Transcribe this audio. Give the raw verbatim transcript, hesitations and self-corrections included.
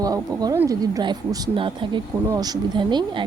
উপকরণ। যদি dry fruits না থাকে কোনো অসুবিধা নেই।